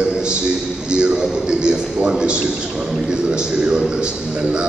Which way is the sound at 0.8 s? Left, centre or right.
Right.